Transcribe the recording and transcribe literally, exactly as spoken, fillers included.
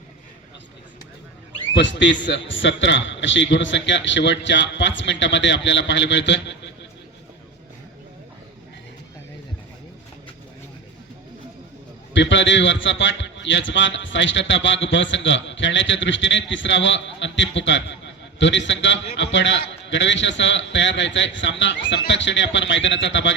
पस्तीस सतरा अशी गुणसंख्या शेवटच्या पाच मिनिटांमध्ये आपल्याला पाहायला मिळतोय. पिंपळादेवी वरचापाट, यजमान साईश्रद्धा बाग ब संघ. खेळण्याच्या दृष्टीने तिसरा व अंतिम पुकार. दोन्ही संघ आपण गणवेशासह तयार राहायचा आहे. सामना संपता क्षणी आपण मैदानाचा ताबा.